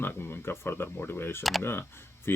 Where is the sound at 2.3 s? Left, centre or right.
Left.